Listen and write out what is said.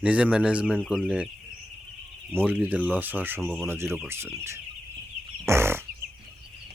নিজে ম্যানেজমেন্ট করলে মুরগিদের লস হওয়ার সম্ভাবনা 0%।